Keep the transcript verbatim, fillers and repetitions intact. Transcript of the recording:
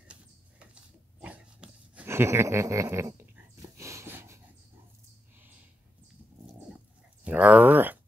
Arr.